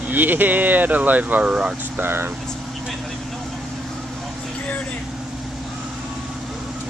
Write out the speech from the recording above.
Yeah, the life of a rock star. You may not even know about this. Security.